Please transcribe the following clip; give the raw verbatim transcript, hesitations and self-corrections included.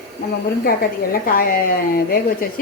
நம்ம முருங்கைக்காய் கத்தி எல்லாம் காய வேக வச்சாச்சு.